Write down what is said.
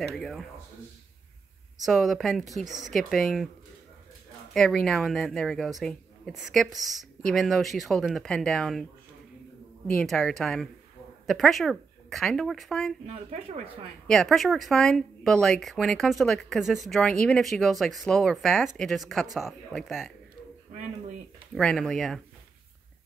There we go. So the pen keeps skipping every now and then. There we go, see? It skips even though she's holding the pen down the entire time. The pressure kind of works fine. No, the pressure works fine. Yeah, the pressure works fine, but like when it comes to like consistent drawing, even if she goes like slow or fast, it just cuts off like that. Randomly. Randomly, yeah.